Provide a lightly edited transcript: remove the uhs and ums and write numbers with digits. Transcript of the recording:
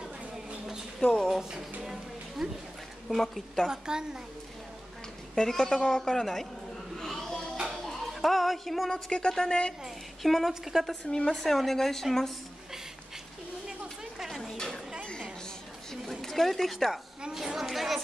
どう？うまくいった？わかんない。やり方がわからない？ああ、紐の付け方ね。紐の付け方すみません、お願いします。紐ね、細いからね、入れづらいんだよね。疲れてきた。何？